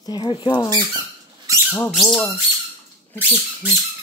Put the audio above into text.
There it goes. Oh boy. Look at you.